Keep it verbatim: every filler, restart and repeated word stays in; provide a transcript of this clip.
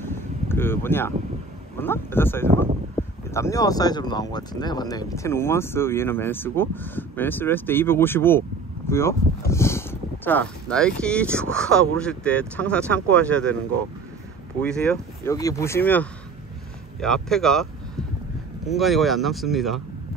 그 뭐냐, 맞나? 여자 사이즈로? 남녀 사이즈로 나온 것 같은데 맞네. 밑에는 women's, 위에는 mens고, mens로 했을 때 이백오십오 고요. 자, 나이키 축구화 고르실 때 항상 참고하셔야 되는 거 보이세요? 여기 보시면 이 앞에가 공간이 거의 안 남습니다.